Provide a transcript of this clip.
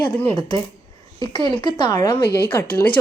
അതിങ്ങെടുത്തേ ഇക്ക, എനിക്ക് താഴാൻ വയ്യ ഈ കട്ടിലിന്.